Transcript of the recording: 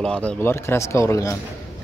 Bo'ladi. Bular kraska urilgan.